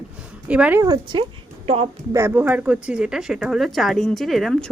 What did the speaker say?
এবারে হচ্ছে টপ ব্যবহার করছি যেটা, সেটা হলো 4 ইঞ্চির এরম।